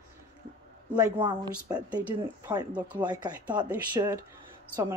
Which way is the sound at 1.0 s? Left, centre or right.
Centre.